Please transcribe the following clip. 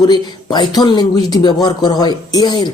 করে পাইথন ল্যাঙ্গুয়েজটি ব্যবহার করা হয় এআই এর।